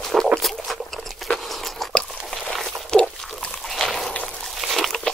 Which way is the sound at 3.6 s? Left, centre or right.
Centre.